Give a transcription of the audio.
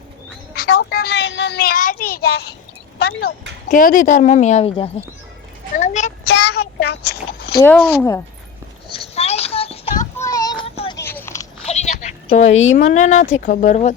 તો તમારી મમ્મી આવી જાય. બોલો. કેદી તાર મમ્મી આવી જાહે? હવે ચાહે પાછી. એવું હે? તો ઈ મને નથી ખબર હોત.